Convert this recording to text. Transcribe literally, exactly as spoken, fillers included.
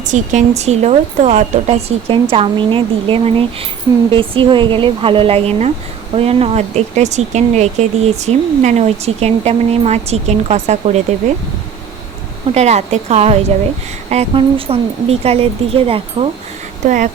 Chicken ছিল, তো অতটা চিকেন চাউমিনে দিলে মানে বেশি হয়ে গেলে ভালো লাগে না, ওই জন্য অর্ধেকটা চিকেন রেখে দিয়েছি। মানে ওই চিকেনটা মানে মা চিকেন কষা করে দেবে, ওটা রাতে খাওয়া হয়ে যাবে। আর এখন বিকালের দিকে দেখো তো।